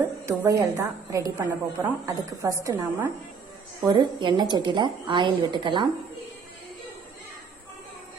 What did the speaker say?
துவையல் தான் ரெடி பண்ண போகிறோம். அதுக்கு ஃபஸ்ட்டு நாம் ஒரு எண்ணெய் சட்டியில் ஆயில் விட்டுக்கலாம்.